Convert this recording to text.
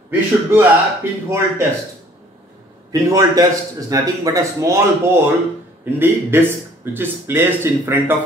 We should do a pinhole test. Pinhole test is nothing but a small hole in the disc which is placed in front of